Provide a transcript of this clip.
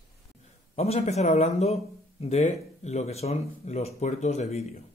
Vamos a empezar hablando de lo que son los puertos de vídeo.